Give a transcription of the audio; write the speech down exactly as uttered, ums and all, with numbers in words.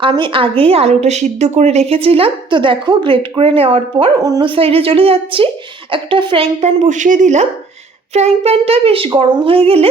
আমি আগেই আলুটা সিদ্ধ করে রেখেছিলাম। তো দেখো, গ্রেট করে নেওয়ার পর অন্য সাইডে চলে যাচ্ছি। একটা ফ্র্যাঙ্ক প্যান বসিয়ে দিলাম। ফ্র্যাঙ্ক প্যানটা বেশ গরম হয়ে গেলে।